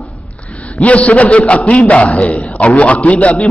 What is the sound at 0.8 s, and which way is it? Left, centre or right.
A man's voice, left.